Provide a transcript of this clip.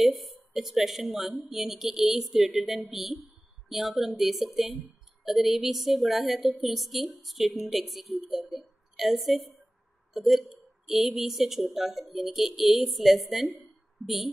If expression 1 यानी कि a is greater than b, यहाँ पर हम दे सकते हैं। अगर a b से बड़ा है तो फिर इसकी स्टेटमेंट एग्जीक्यूट कर दें। एल्स if अगर a b से छोटा है यानी कि a is less than b,